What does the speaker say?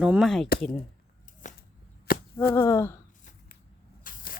นมมาให้กิน เออ